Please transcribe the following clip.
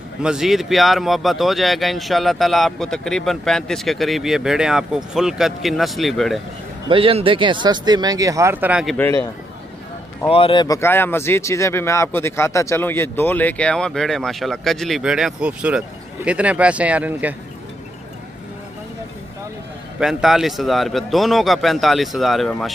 मज़ीद प्यार मोहब्बत हो जाएगा इंशाअल्लाह ताला। आपको तकरीबन 35 के करीब ये भेड़ें आपको फुल कद की नस्ली भेड़ें। भाईजान देखें, सस्ती महंगी हर तरह की भेड़ें हैं। और बकाया मज़ीद चीज़ें भी मैं आपको दिखाता चलूँ। ये दो लेके आया हुआ भेड़ें माशाल्लाह, कजली भेड़ें खूबसूरत। कितने पैसे हैं यार इनके? 45,000 रुपये दोनों का, 45,000 रुपये।